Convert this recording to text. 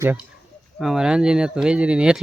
અમારે અંજીને તો વેજરીની.